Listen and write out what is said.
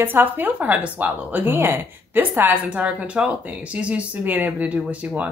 A tough pill for her to swallow. Again, this ties into her control thing. She's used to being able to do what she wants.